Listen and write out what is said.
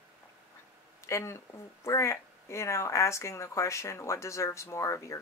And we're, you know, asking the question, what deserves more of your